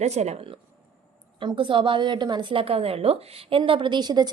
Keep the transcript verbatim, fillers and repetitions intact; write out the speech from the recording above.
ചെലവെന്നും. നമുക്ക് സ്വാഭാവികമായിട്ട് മനസ്സിലാക്കാവുന്നേ ഉള്ളൂ. എന്താ പ്രതീക്ഷിത?